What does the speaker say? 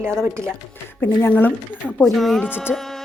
ഇല്ലാതെ പറ്റില്ല. പിന്നെ ഞങ്ങളും പൊരി മേടിച്ചിട്ട്.